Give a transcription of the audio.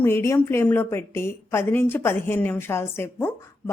Medium ఫ్లేమ్లో పెట్టి 10 నుంచి 15 నిమిషాల సేపు.